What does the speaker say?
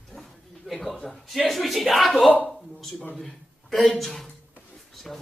Che cosa? Si è suicidato? No, signor Barbier, peggio. Si è